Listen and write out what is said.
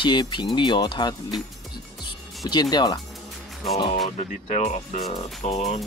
些频率哦，它不见掉了。 So the detail of the tone.